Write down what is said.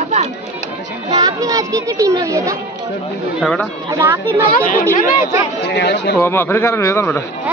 आखिरी मैच की टीम में था? है बेटा? आखिरी मैच की टीम में। वो हम अफ्रीका में था बेटा।